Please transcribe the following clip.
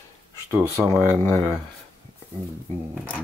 Что самое, наверное,